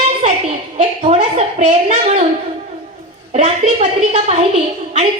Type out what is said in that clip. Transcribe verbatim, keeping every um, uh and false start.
साठी एक थोडस प्रेरणा म्हणून रात्री पत्रिका पाहिली आणि.